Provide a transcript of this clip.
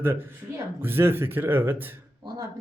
Şuraya mı? Güzel fikir, evet. Ona.